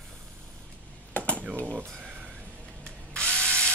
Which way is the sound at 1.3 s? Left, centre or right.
Right.